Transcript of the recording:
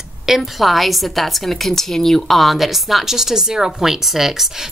Implies that that's going to continue on, that it's not just a 0.6.